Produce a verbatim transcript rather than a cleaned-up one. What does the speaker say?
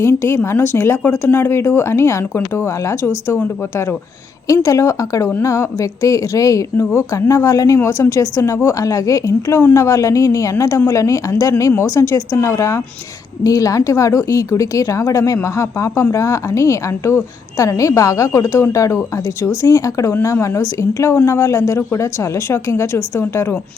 ఏంటి మనోజ్ని ఇలా కొడుతున్నాడు వీడు అని అనుకుంటూ అలా చూస్తూ ఉండిపోతారు. ఇంతలో అక్కడ ఉన్న వ్యక్తి, రేయ్ నువ్వు కన్న వాళ్ళని మోసం చేస్తున్నావు, అలాగే ఇంట్లో ఉన్న వాళ్ళని నీ అన్నదమ్ములని అందరినీ మోసం చేస్తున్నావురా, నీలాంటి వాడు ఈ గుడికి రావడమే మహా పాపంరా అని అంటూ తనని బాగా కొడుతూ ఉంటాడు. అది చూసి అక్కడ ఉన్న మనోజ్ ఇంట్లో ఉన్న వాళ్ళందరూ కూడా చాలా షాకింగ్గా చూస్తూ ఉంటారు.